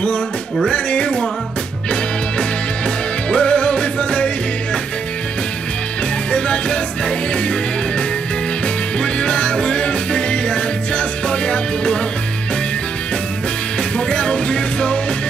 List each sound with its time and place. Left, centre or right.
0.0 s music: left
3.3 s music: left
6.3 s music: left
9.0 s music: left
13.9 s music: left